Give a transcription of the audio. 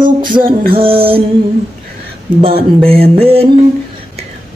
Lúc giận hờn, bạn bè mến.